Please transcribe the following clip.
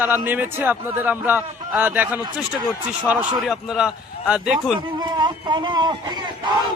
তারা নেমেছে, আপনাদের আমরা দেখানোর চেষ্টা করছি সরাসরি, আপনারা দেখুন।